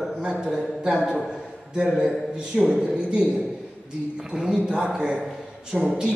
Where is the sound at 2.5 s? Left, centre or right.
Centre.